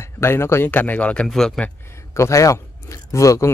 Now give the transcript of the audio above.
Đây nó có những cành này gọi là cành vượt nè, cô thấy không? Vượt có.